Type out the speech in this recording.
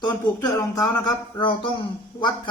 ตอนผูกเชือกรองเท้านะครับ เราต้องวัด